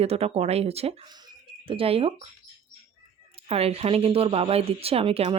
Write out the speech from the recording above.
তো ওটা করাই হয়েছে। তো যাই হোক, আর এখানে কিন্তু ওর বাবাই দিচ্ছে, আমি ক্যামেরা।